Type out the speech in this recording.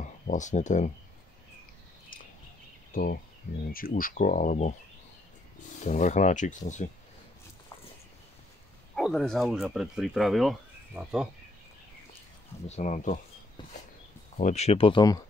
Vlastne to, neviem, či uško, alebo ten vrchnáčik som si odrezal už a predpripravil na to, aby sa nám to lepšie potom.